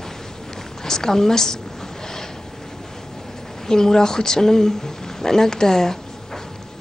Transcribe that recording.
Հասկանում ես, իմ ուրախությունը մենակ դա է։